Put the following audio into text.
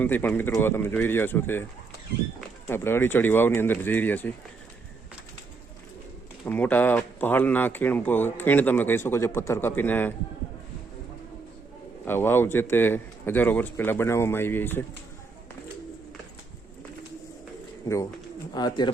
નથી, પણ મિત્રો, આ તમે જોઈ રહ્યા છો તે આપણે અડીચડી વાવની અંદર જઈ રહ્યા છીએ. આ મોટા પહાડના ખીણ ખીણ તમે કહી શકો છો, પથ્થર કાપીને આ વાવ જે તે હજારો વર્ષ પહેલાં બનાવવામાં આવી છે. જો આ અત્યારે.